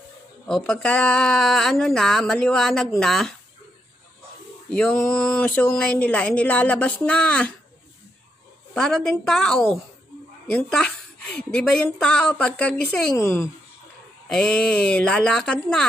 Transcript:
O pagka ano na, maliwanag na, yung sungay nila, inilalabas na. Para din tao. Di ba yung tao pagkagising, eh, lalakad na.